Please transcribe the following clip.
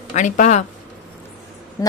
आणि पहा.